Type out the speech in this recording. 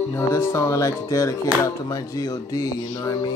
You know, this song I like to dedicate out to my G.O.D., you know what I mean?